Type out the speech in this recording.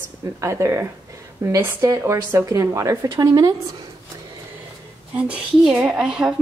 Either mist it or soak it in water for 20 minutes. And here I have